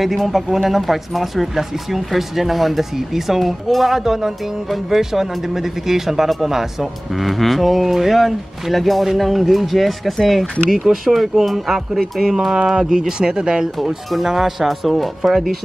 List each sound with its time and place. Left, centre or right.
0.0 s speech: centre
3.9 s speech: centre
10.7 s speech: centre
13.2 s speech: right
14.2 s speech: centre